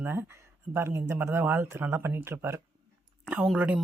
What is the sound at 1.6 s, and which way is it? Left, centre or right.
Speech, right.